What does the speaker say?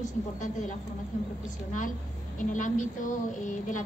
Es importante de la formación profesional en el ámbito de la